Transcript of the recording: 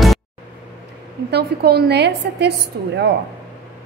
Então, ficou nessa textura, ó.